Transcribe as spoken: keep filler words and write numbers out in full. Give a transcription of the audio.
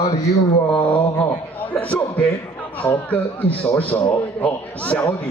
礼物哦，吼，重点好歌一首首，哦，小礼。